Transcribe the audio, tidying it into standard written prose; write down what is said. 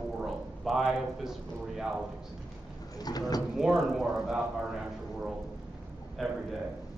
World, biophysical realities. And we learn more and more about our natural world every day.